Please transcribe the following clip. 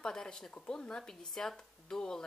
Подарочный купон на $50.